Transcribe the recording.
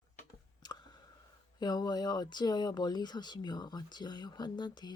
여호와여, 어찌하여 멀리 서시며 어찌하여 환난 때에.